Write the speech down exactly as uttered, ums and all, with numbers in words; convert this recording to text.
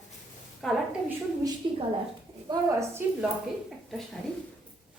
কালারটা ভীষণ মিষ্টি কালার। এবারও আসছি ব্লকে একটা শাড়ি।